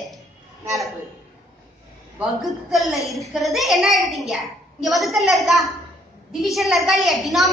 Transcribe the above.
மேல போயிடும். வகுத்தல்ல இருக்கிறது என்ன ஆயிடுது? இங்க வகுத்தல்ல இருக்கா, டிவிஷன்ல இருக்கா இல்லையா?